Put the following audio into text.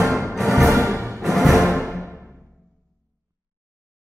(no speech)